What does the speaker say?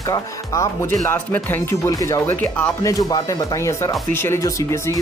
का आप मुझे लास्ट में thank you बोल के जाओगे कि आपने जो बातें बताई हैं सर ऑफिशियली जो सीबीएसई की।